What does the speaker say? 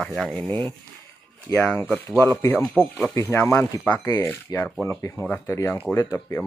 Yang ini. Yang kedua lebih empuk, lebih nyaman dipakai, biarpun lebih murah dari yang kulit, lebih.